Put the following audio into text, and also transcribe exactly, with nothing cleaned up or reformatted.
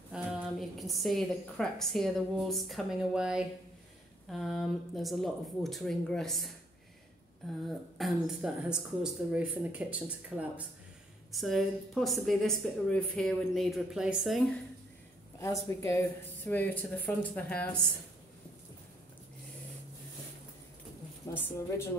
Um, you can see the cracks here, the walls coming away. Um, there's a lot of water ingress, uh, and that has caused the roof in the kitchen to collapse. So possibly this bit of roof here would need replacing. As we go through to the front of the house, there's some original